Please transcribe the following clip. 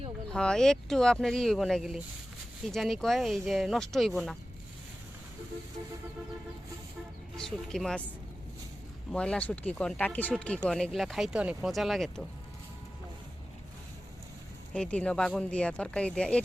হ্যাঁ, একটু আপনার ই হইব না, গেলি কি জানি কয়, এই যে নষ্ট হইব না। শুটকি মাছ, ময়লা শুটকি কন, টাকি শুটকি কন, এগুলা খাইতে অনেক মজা লাগে তো। এই দিনও বাগুন দিয়া তরকারি দিয়া।